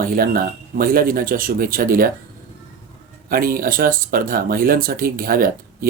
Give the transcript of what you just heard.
महिलांना महिला दिनाच्या शुभेच्छा दिल्या आणि अशा स्पर्धा महिलांसाठी घ्याव्यात.